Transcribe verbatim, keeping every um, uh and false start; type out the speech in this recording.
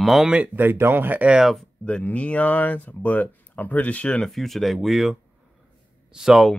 Moment, they don't have the neons, but I'm pretty sure in the future they will. So.